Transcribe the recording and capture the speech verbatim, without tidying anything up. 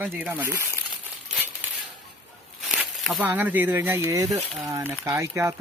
ചെയ്താൽ മതി. അപ്പോൾ അങ്ങനെ ചെയ്തു കഴിഞ്ഞാൽ ഏത് ആ, കായ്ക്കാത്ത.